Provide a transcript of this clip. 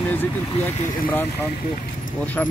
ने जिक्र किया कि इमरान खान को और।